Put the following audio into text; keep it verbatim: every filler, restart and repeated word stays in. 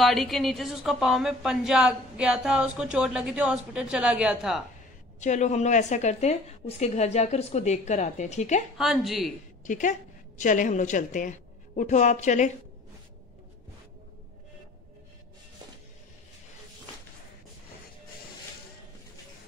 गाड़ी के नीचे से उसका पाँव में पंजा आ गया था, उसको चोट लगी थी, हॉस्पिटल चला गया था। चलो हम लोग ऐसा करते हैं, उसके घर जाकर उसको देख कर आते हैं, ठीक है? हाँ जी। ठीक है, चले हम लोग चलते हैं। उठो आप, चले।